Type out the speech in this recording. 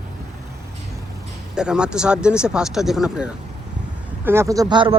দেখেন মাত্র 7 দিন এসে ফার্স্টটা দেখুন আপনারা। আমি আপনাদের বারবার।